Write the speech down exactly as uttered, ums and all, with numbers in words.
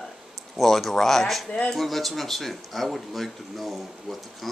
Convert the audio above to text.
Well, a garage. Back then, Well, that's what I'm saying. I would like to know what the